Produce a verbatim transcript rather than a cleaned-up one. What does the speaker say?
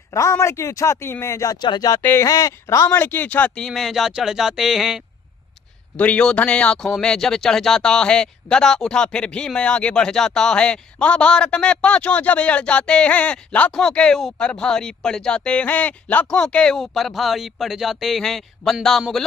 रावण की छाती में जा चढ़ जाते हैं, रावण की छाती में जा चढ़ जाते हैं। दुर्योधन आंखों में जब चढ़ जाता है, गदा उठा फिर भीम आगे बढ़ जाता है। महाभारत में पांचों जब अड़ जाते हैं, लाखों के ऊपर भारी पड़ जाते हैं, लाखों के ऊपर भारी पड़ जाते हैं। बंदा मुगलों।